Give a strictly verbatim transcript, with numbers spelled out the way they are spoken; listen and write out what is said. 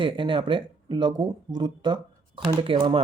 એને આપણે લઘુ વૃત્તખંડ કહેવામાં.